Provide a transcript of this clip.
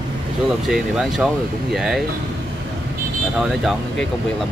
Xuống Long Xuyên thì bán số thì cũng dễ, mà thôi nó chọn cái công việc làm.